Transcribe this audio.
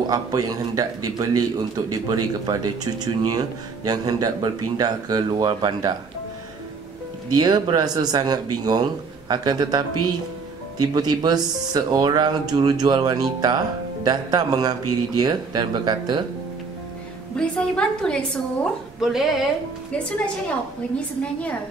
Apa yang hendak dibeli untuk diberi kepada cucunya yang hendak berpindah ke luar bandar. Dia berasa sangat bingung, akan tetapi tiba-tiba seorang jurujual wanita datang menghampiri dia dan berkata, Boleh saya bantu, Leksu? Boleh. Leksu nak cari apa ni sebenarnya?